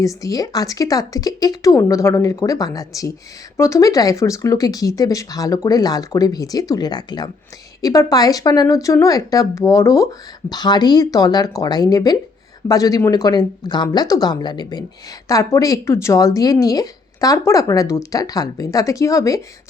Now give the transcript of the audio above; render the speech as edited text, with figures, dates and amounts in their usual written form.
দিয়ে আজকে তার থেকে একটু অন্য ধরনের করে বানাচ্ছি। প্রথমে ড্রাই ফ্রুটসগুলোকে ঘিতে বেশ ভালো করে লাল করে ভেজে তুলে রাখলাম। এবার পায়েস বানানোর জন্য একটা বড় ভারী তলার কড়াই নেবেন, বা যদি মনে করেন গামলা তো গামলা নেবেন। তারপরে একটু জল দিয়ে নিয়ে তারপর আপনারা দুধটা ঢালবেন। তাতে কি হবে,